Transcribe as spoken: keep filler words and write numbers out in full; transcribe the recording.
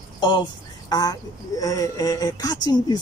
Of uh, uh, uh, catching this.